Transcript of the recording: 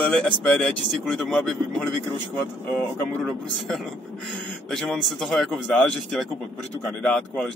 SPD čistě kvůli tomu, aby mohli vykroužkovat Okamuru do Bruselu. Takže on se toho jako vzdal, že chtěl jako podpořit tu kandidátku, ale že